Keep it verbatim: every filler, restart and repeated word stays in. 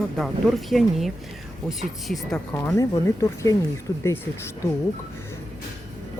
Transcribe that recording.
Да, торф'яні. Ось ці стакани, вони торф'яні, їх тут десять штук.